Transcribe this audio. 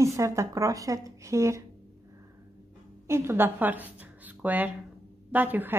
Insert the crochet here into the first square that you